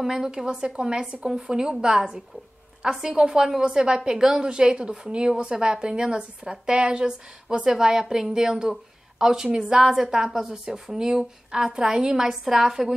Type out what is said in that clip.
Recomendo que você comece com um funil básico. Assim, conforme você vai pegando o jeito do funil, você vai aprendendo as estratégias, você vai aprendendo a otimizar as etapas do seu funil, a atrair mais tráfego.